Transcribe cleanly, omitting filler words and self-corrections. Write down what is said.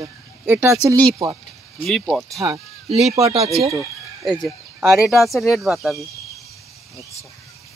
এটা আছে লিপট। লিপট, হ্যাঁ লিপট আছে, এই যে। আর এটা আছে রেড বাতাবি। আচ্ছা।